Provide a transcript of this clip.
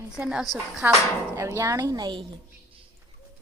છે ને અસુટ ખાવું વ્યાણી ને એ.